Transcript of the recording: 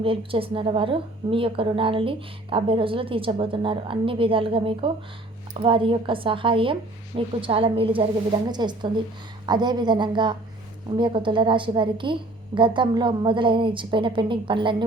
Help చేస్తున్నారో వారు మీ యొక్క రుణాలని రాబోయే రోజుల్లో తీర్చబోతున్నారు. అన్ని విధాలుగా మీకు వారి యొక్క సహాయం మీకు చాలా మేలు జరిగే విధంగా చేస్తుంది. అదేవిధంగా మీ యొక్క తులరాశి వారికి గతంలో మొదలైన ఇచ్చిపోయిన పెండింగ్ పనులన్నీ.